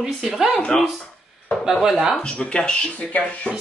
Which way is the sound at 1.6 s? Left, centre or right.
Centre.